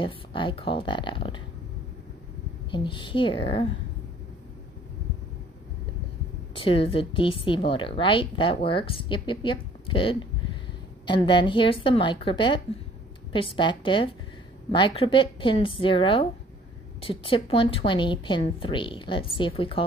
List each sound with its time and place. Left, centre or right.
0.0 s a woman's voice: centre
2.7 s a woman's voice: centre
6.5 s a woman's voice: left